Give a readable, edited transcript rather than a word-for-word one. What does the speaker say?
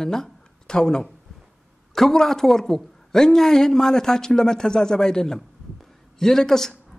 እና ተው ነው። ክቡር አቶ ወርቁ፣ እኛ ይህን ማለታችን ለመተዛዘብ አይደለም። ይልቅስ